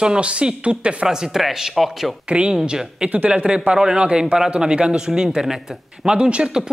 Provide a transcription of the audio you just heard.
Sono sì tutte frasi trash, occhio, cringe e tutte le altre parole, no, che hai imparato navigando sull'internet. Ma ad un certo punto